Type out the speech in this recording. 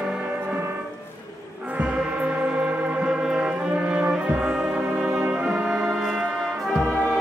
(no speech)